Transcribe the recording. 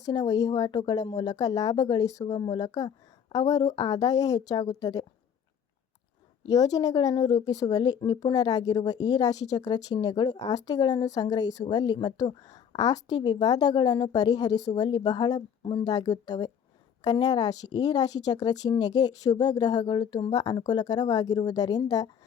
ವಹಿವಾಟುಗಳ ಮೂಲಕ ಲಾಭ ಗಳಿಸುವ ಮೂಲಕ ಅವರ ಆದಾಯ ಹೆಚ್ಚಾಗುತ್ತದೆ. ಯೋಜನೆಗಳನ್ನು ರೂಪಿಸುವಲ್ಲಿ ನಿಪುಣರಾಗಿರುವ ಈ ರಾಶಿಚಕ್ರ ಚಿಹ್ನೆಗಳು ಆಸ್ತಿಗಳನ್ನು ಸಂಗ್ರಹಿಸುವಲ್ಲಿ ಮತ್ತು ಆಸ್ತಿ ವಿವಾದಗಳನ್ನು ಪರಿಹರಿಸುವಲ್ಲಿ ಬಹಳ ಮುಂದಾಗುತ್ತವೆ. ಕನ್ಯಾ ರಾಶಿ. ಈ ರಾಶಿಚಕ್ರ ಚಿಹ್ನೆಗೆ ಶುಭ ಗ್ರಹಗಳು ತುಂಬಾ ಅನುಕೂಲಕರವಾಗಿರುವುದರಿಂದ.